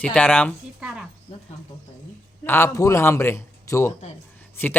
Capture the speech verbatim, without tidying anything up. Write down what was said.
સીતારામ. સીતારામ. આ ફૂલ સાંભળે, જુઓ. સીતા.